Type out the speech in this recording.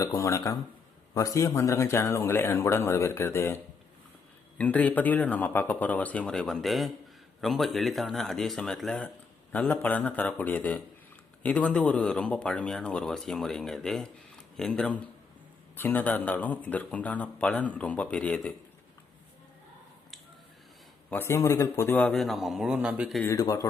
அனைவருக்கும் வணக்கம். வசிய மந்திரங்கள் சேனல் உங்களை அன்புடன் வரவேற்கிறது. இன்றைய பதிவில் நம்ம பார்க்க போகிற வசிய முறை ரொம்ப எளிதான, அதே சமயத்தில் நல்ல பலனை தரக்கூடியது. இது ஒரு ரொம்ப பழமையான ஒரு வசிய முறைங்க. இது எந்திரம் சின்னதாக இருந்தாலும் இதற்குண்டான பலன் ரொம்ப பெரியது. வசிய முறைகள் பொதுவாகவே நம்ம முழு நம்பிக்கை ஈடுபாட்டோடு.